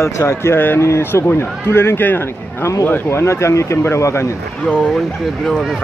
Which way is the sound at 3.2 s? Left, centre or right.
Left.